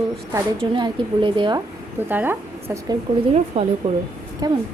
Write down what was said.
তাদের জন্য আর কি বলে দেওয়া। তো তারা সাবস্ক্রাইব করে দিও, ফলো করো, কেমন?